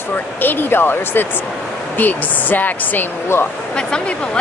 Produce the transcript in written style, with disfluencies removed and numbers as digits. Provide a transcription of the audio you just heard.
For $80, that's the exact same look. But some people